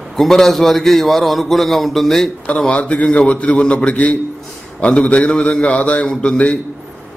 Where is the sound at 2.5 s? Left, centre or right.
Left.